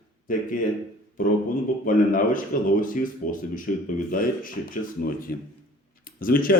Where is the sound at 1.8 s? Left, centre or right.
Left.